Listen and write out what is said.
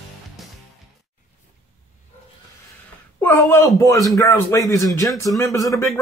Well, hello, boys and girls, ladies and gents, and members of the Big